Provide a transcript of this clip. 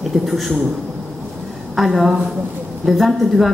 Et de toujours. Alors, le 22.